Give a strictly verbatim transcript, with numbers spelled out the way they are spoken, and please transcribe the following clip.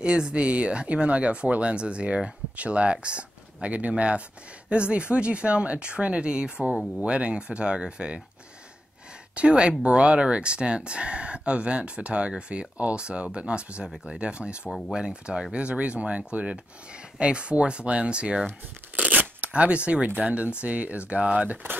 Is the, even though I got four lenses here, chillax, I could do math. This is the Fujifilm Trinity for wedding photography. To a broader extent, event photography also, but not specifically. Definitely is for wedding photography. There's a reason why I included a fourth lens here. Obviously, redundancy is God.